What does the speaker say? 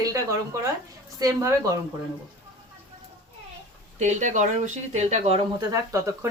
তেলটা গরম করা হয় সেমভাবে গরম করে নেব। তেলটা গরম বসিয়ে তেলটা গরম হতে থাক, ততক্ষণ।